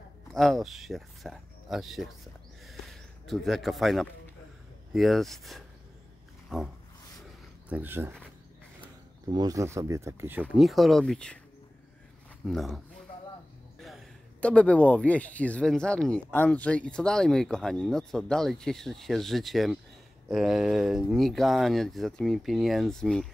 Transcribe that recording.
Aż się chce, aż się chce. Tu taka fajna jest. O, także tu można sobie takie ognicho robić. No. To by było wieści z wędzarni Andrzej. I co dalej, moi kochani? No co dalej? Cieszyć się życiem, nie ganiać za tymi pieniędzmi.